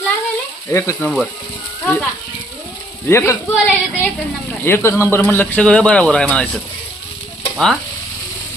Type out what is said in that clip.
लागले. एकच नंबर. हो का? एकच. नीट बोलायला तर एकच नंबर. एकच नंबर म्हणलं की सगळं बरोबर आहे म्हणायचं. हा.